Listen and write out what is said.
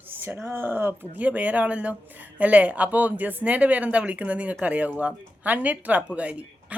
ചേടാ, പുതിയ പേരാണല്ലോ അല്ലേ? അപ്പോൾ ജസ്നേന്റെ പേരെന്താ വിളിക്കുന്നത് നിങ്ങൾക്കറിയാവുക? ഹണി ട്രാപ്പുകാരി.